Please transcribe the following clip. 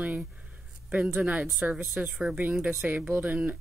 Been denied services for being disabled and